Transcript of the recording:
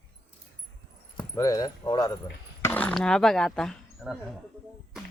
बरं आहे ना? एवढा हातात बरं. हा बघा आता.